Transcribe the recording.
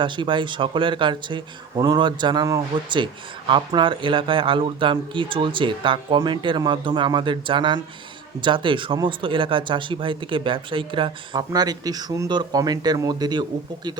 চাষি ভাই সকলের কাছে অনুরোধ জানানো হচ্ছে, আপনার এলাকায় আলুর দাম কী চলছে তা কমেন্টের মাধ্যমে আমাদের জানান, যাতে সমস্ত এলাকার চাষি ভাই থেকে ব্যবসায়িকরা আপনার একটি সুন্দর কমেন্টের মধ্যে দিয়ে উপকৃত।